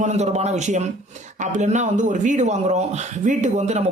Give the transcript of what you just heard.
தொடர்பான விஷயம், அப்படி இல்லைன்னா வந்து ஒரு வீடு வாங்குகிறோம், வீட்டுக்கு வந்து நம்ம.